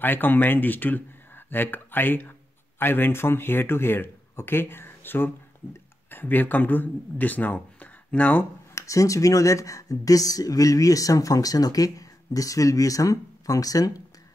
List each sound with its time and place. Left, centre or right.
0.0 s speech: left
8.7 s speech: left